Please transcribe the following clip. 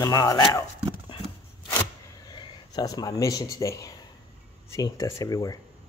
Them all out. So that's my mission today. See, dust everywhere.